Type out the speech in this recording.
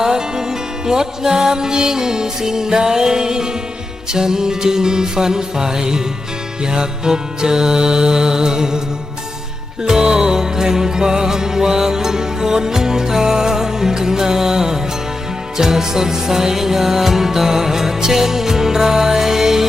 ก งดงามยิ่งสิ่งใด ฉันจึงฝันใฝ่ อยากพบเจอ โลกแห่งความหวังหนทางข้างหน้า จะสดใสงามตาเช่นไร